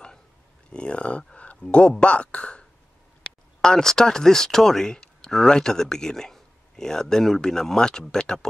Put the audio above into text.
Yeah, go back and start this story right at the beginning. Yeah, then you'll be in a much better position.